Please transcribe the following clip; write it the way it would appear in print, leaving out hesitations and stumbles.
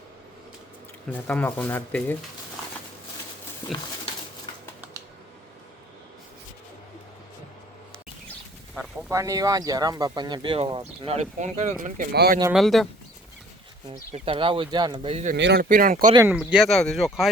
અને તમાકુ નાખી દઈએ. મારા પપ્પાની વાં ગયા રામબાપા અહીંયા બે. મેં ફોન કર્યો તો મને કે માવા અહીંયા મેલ દે, તારે આવું જા ને. ભાઈ નિરણ પિરણ કરીને ગયા તા જો ખાઈ.